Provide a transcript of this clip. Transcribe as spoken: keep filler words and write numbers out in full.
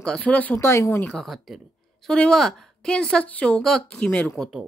それは組対法にかかってる。それは検察庁が決めること。